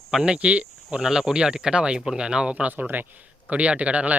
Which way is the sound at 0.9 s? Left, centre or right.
Centre.